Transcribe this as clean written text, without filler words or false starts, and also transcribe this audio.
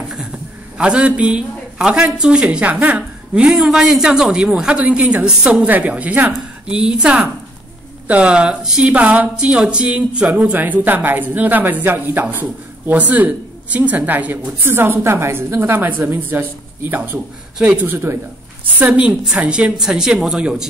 好，这是 B。好，看猪选项。那你会发现，像这种题目，它都已经跟你讲是生物在表现，像胰脏的细胞经由基因转录转移出蛋白质，那个蛋白质叫胰岛素。我是新陈代谢，我制造出蛋白质，那个蛋白质的名字叫胰岛素，所以猪是对的。生命呈现某种有机。